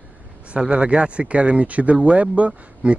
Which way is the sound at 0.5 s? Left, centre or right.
Centre.